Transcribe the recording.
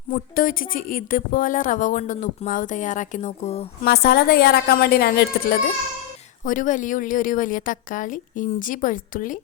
മുട്ട വെച്ചിട്ട് ഇതുപോലെ റവ കൊണ്ടൊന്ന് ഉപ്പുമാവ് തയ്യാറാക്കി നോക്കൂ. മസാല തയ്യാറാക്കാൻ വേണ്ടി ഞാൻ എടുത്തിട്ടുള്ളത് ഒരു വലിയ ഉള്ളി, ഒരു വലിയ തക്കാളി, ഇഞ്ചി, വെളുത്തുള്ളി.